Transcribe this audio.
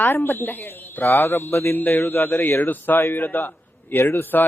ಪ್ರಾರಂಭದಿಂದ ಹೇಳೋದು. ಪ್ರಾರಂಭದಿಂದ ಹೇಳುವುದಾದರೆ 2000.